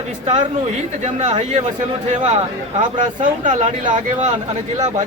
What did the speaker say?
વિસ્તારનું હિત જેમના હૈયે વસેલું છે એવા આપણા સૌના લાડીલા આગેવાન અને જિલ્લા.